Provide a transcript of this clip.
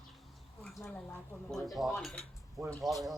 มาหลายๆคน พูดเพราะ พูดเพราะเลย